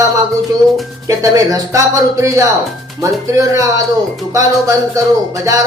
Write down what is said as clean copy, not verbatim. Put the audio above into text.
માંગુ છું કે તમે રસ્તા પર ઉતરી જાઓ, મંત્રીઓને આવવા દો, દુકાનો બંધ કરો, બજારો.